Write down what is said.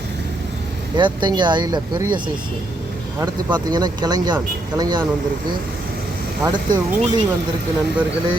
ஏத்தங்க அயில பெரிய சைஸு. அடுத்து பார்த்தீங்கன்னா கிழங்கான் வந்திருக்கு. அடுத்து ஊளி வந்திருக்கு நண்பர்களே.